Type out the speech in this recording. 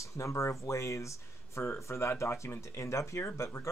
Number of ways for that document to end up here, but regardless.